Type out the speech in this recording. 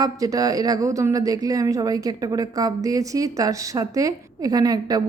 যেটা এর আগেও তোমরা দেখলে আমি সবাইকে একটা করে কাপ দিয়েছি। তার সাথে এখানে একটা।